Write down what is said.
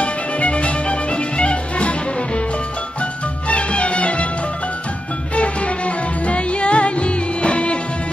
ليالي.